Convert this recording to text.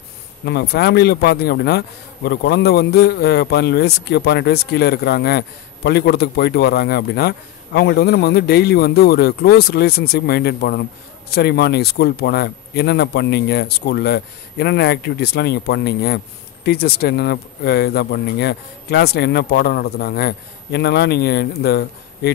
நம்ம ஃபேமிலியில் பார்த்தீங்க அப்படின்னா ஒரு குழந்தை வந்து 17 வயசுக்கு 18 வயசு கீழே இருக்கிறாங்க, பள்ளிக்கூடத்துக்கு போயிட்டு வர்றாங்க அப்படின்னா அவங்கள்ட்ட வந்து நம்ம வந்து டெய்லி வந்து ஒரு close relationship maintain பண்ணணும். சரிம்மா, நீங்கள் ஸ்கூல் போன என்னென்ன பண்ணீங்க, ஸ்கூலில் என்னென்ன ஆக்டிவிட்டீஸ்லாம் நீங்கள் பண்ணீங்க, டீச்சர்ஸ்கிட்ட என்னென்ன இதாக பண்ணீங்க, கிளாஸில் என்ன பாடம் நடத்துனாங்க, என்னெல்லாம் நீங்கள் இந்த